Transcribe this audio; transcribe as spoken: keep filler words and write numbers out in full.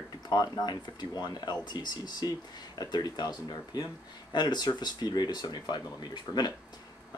DuPont nine fifty-one L T C C at thirty thousand R P M and at a surface feed rate of seventy-five millimeters per minute.